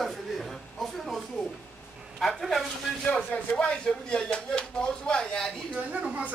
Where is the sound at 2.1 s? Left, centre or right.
Centre.